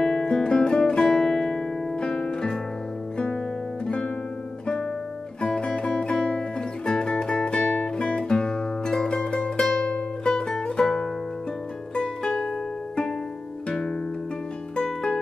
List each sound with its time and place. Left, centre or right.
0.0 s music: centre
3.8 s guitar: left
5.4 s music: centre
13.7 s music: centre